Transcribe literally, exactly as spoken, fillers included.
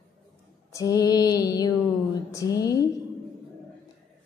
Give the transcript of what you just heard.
J U G.